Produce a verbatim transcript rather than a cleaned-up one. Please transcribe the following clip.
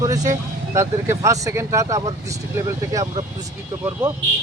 করেছে, তাদেরকে first, second, third আবার ডিস্ট্রিক্ট লেভেল থেকে আমরা পুরস্কৃত করব।